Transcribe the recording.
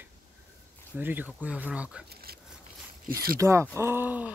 Смотрите, какой овраг. И сюда.